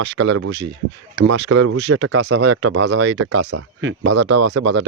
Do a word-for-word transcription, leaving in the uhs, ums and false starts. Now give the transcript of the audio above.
মাসকালার ভুসি, মাসকালার ভুসি একটা কাঁচা হয়, একটা ভাজা হয়। এটা কাঁচা, হুম। ভাজাটাও আছে, ভাজাটা।